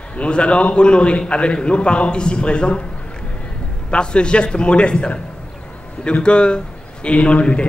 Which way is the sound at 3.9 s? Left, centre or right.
Left.